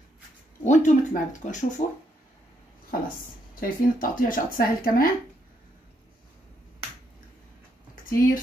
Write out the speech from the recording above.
وأنتم مثل ما بدكم. شوفوا خلص، شايفين التقطيع شقد سهل كمان، كتير.